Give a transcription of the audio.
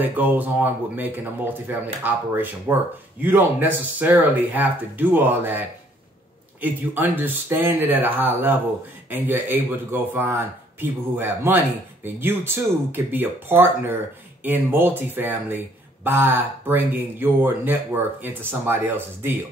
That goes on with making a multifamily operation work. You don't necessarily have to do all that if you understand it at a high level and you're able to go find people who have money, then you too could be a partner in multifamily by bringing your network into somebody else's deal.